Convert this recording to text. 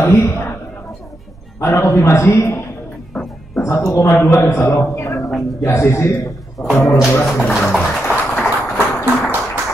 Lagi ada konfirmasi 1,2 insya Allah di ACC, mudah-mudahan.